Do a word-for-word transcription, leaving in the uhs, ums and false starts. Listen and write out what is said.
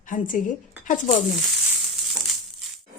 ಹಂಚಿಗೆ ಹಚ್ಬೋದು ನೋಡಿ.